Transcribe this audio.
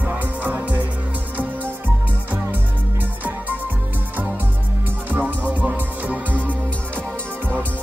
Start my day. I don't know what to do. What